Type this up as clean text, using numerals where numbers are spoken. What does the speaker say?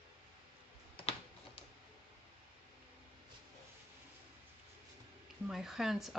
My hands